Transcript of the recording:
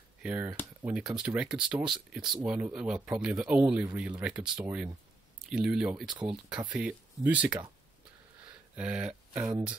Here, when it comes to record stores, it's one of, well, probably the only real record store in Luleå. It's called Café Musica. And